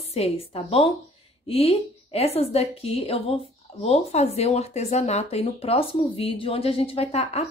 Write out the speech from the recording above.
Vocês, tá bom? E essas daqui eu vou fazer um artesanato aí no próximo vídeo, onde a gente vai estar.